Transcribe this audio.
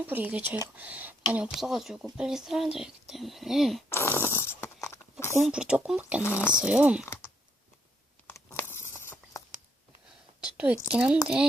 이게 저희가 많이 없어가지고 빨리 써야 되기 때문에 목공풀이 조금밖에 안 남았어요. 또 있긴 한데.